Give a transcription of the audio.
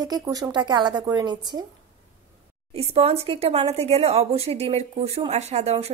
থেকে কুসুমটাকে আলাদা করে নিচ্ছি। স্পঞ্জ কেকটা বানাতে গেলে অবশ্যই ডিমের কুসুম আর সাদা অংশ।